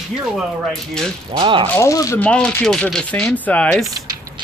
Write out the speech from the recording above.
Gear oil right here. Wow. And all of the molecules are the same size.